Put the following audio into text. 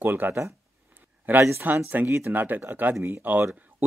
कोलकाता, राजस्थान संगीत नाटक अकादमी और।